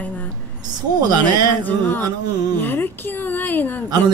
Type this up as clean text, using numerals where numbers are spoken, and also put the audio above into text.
いな。そうだね。感じの、やる気のないなんて。あの。